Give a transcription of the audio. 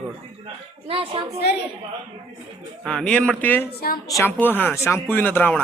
ಹಾಂ, ನೀ ಏನು ಮಾಡ್ತಿ? ಶಾಂಪೂ. ಹಾಂ, ಶಾಂಪೂವಿನ ದ್ರಾವಣ.